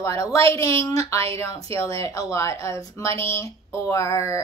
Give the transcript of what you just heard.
lot of lighting. I don't feel that a lot of money or